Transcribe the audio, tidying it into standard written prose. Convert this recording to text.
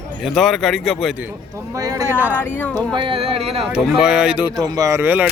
ఎంతవరకు అడిగపు అయితే? 95, 96 వేలు.